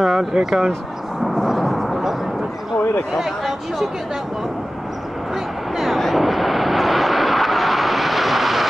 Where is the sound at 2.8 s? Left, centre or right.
Left.